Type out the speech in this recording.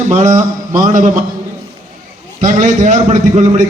மாணவ தங்களை தயார்படுத்திக் கொள்ளும்படி.